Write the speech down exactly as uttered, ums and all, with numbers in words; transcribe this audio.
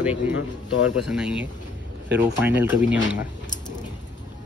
देखूंगा तो और पसंद आएंगे, फिर वो फाइनल कभी नहीं होगा।